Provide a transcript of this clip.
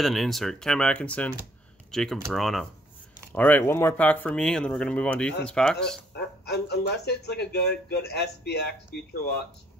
Then insert Cam Atkinson, Jakub Vrana. All right, one more pack for me, and then we're going to move on to Ethan's packs. Unless it's like a good SPX Future Watch.